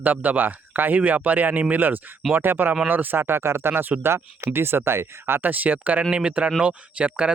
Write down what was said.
दबदबा. काही व्यापारी आणि मिलर्स मोठ्या प्रमाणावर साठा करताना सुद्धा दिसत आहे. आता शेतकऱ्यांनी मित्रांनो, शेतकऱ्या.